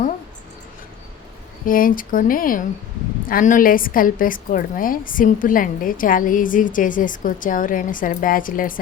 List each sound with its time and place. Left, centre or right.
1.6 s a woman's voice: left